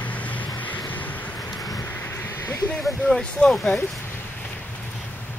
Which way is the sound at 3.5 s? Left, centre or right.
Centre.